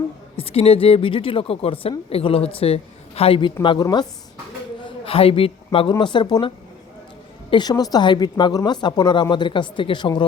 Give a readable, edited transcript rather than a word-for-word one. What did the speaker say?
স্ক্রিনে যে ভিডিওটি লক্ষ্য করছেন এগুলো হচ্ছে হাইব্রিড মাগুর মাছ, হাইব্রিড মাগুর মাছের পোনা। এই সমস্ত হাইব্রিড মাগুর মাছ আপনারা আমাদের কাছ থেকে সংগ্রহ।